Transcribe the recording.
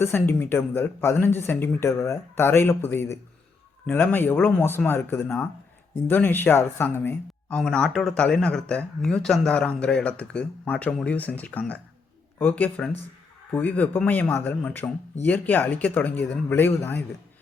10 centimetre முதல் 15 centimetre வரை தரையில் புதையுது. நிலைமை எவ்வளோ மோசமாக இருக்குதுன்னா, இந்தோனேஷியா அரசாங்கமே அவங்க நாட்டோட தலைநகரத்தை நியூ சந்தாராங்கிற இடத்துக்கு மாற்ற முடிவு செஞ்சுருக்காங்க. ஓகே ஃப்ரெண்ட்ஸ், புவி வெப்பமயமாதல் மற்றும் இயற்கையை அழிக்க தொடங்கியதன் விளைவு தான் இது.